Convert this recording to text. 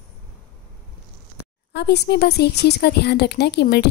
अब इसमें बस एक चीज़ का ध्यान रखना है कि मिर्च।